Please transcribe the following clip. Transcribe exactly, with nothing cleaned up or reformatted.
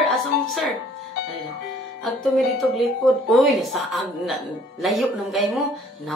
Asa mo, sir? Ano, agto mi dito likod. Uy, nasaag na, layo nang kay mo.